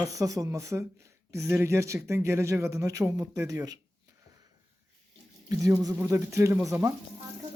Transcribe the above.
Hassas olması bizleri gerçekten gelecek adına çok mutlu ediyor. Videomuzu burada bitirelim o zaman.